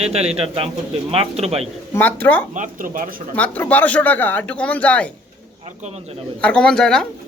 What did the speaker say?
তাহলে এটার দাম পড়বে মাত্র ভাই, মাত্র মাত্র 1200 টাকা। মাত্র 1200 টাকা। আর একটু কমন যায়? আর কমান যায় না ভাই। আর কমান যায় না?